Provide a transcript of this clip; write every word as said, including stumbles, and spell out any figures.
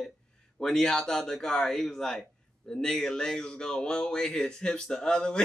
When he hopped out the car, he was like, the nigga legs was going one way, his hips the other way.